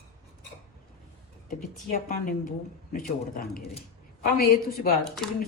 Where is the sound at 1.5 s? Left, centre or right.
Left.